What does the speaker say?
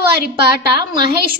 వారి పాట మహేష్.